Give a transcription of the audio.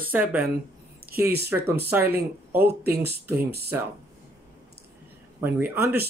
7, He is reconciling all things to Himself. When we understand